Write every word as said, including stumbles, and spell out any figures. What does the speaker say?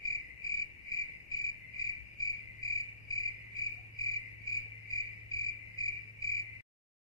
(no speech)